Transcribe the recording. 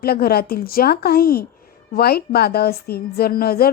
आपल्या घरातील ज्या काही वाईट बाधा असतील, जर नजर.